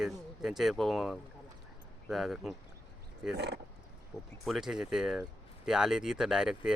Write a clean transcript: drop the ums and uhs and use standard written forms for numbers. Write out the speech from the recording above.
त्यांचे ते police station ते आले इथं डायरेक्ट ते.